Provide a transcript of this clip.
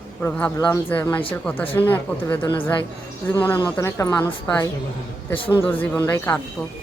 পরে ভাবলাম যে মানুষের কথা শুনে প্রতিবেদনে যাই, যদি মনের মতন একটা মানুষ পাই তো সুন্দর জীবনটাই কাটবো।